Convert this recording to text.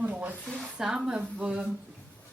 Році саме в